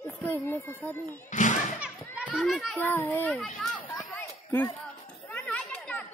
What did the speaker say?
इसको इसमें फंसा नहीं। इसमें क्या है?